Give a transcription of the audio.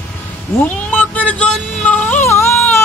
উম্মতের জন্য।